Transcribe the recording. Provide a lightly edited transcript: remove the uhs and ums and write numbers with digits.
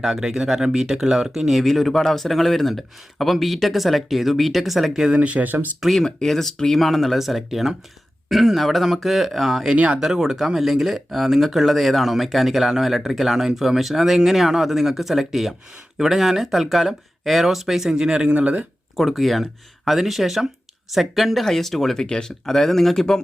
ആഗ്രഹിക്കുന്നത്. കാരണം ബിടെക് ഉള്ളവർക്ക് നേവിയിൽ ഒരുപാട് അവസരങ്ങൾ വരുന്നുണ്ട്. അപ്പം ബിടെക് സെലക്ട് ചെയ്തു. ബിടെക് സെലക്ട് ചെയ്തതിന് ശേഷം സ്ട്രീം, ഏത് സ്ട്രീമാണെന്നുള്ളത് സെലക്ട് ചെയ്യണം. അവിടെ നമുക്ക് എനി അതർ കൊടുക്കാം, അല്ലെങ്കിൽ നിങ്ങൾക്കുള്ളത് ഏതാണോ, മെക്കാനിക്കലാണോ ഇലക്ട്രിക്കലാണോ ഇൻഫർമേഷൻ, അതെങ്ങനെയാണോ അത് നിങ്ങൾക്ക് സെലക്ട് ചെയ്യാം. ഇവിടെ ഞാൻ തൽക്കാലം എയറോസ്പേസ് എഞ്ചിനീയറിംഗ് എന്നുള്ളത് കൊടുക്കുകയാണ്. അതിനുശേഷം second highest qualification, അതായത് നിങ്ങൾക്കിപ്പം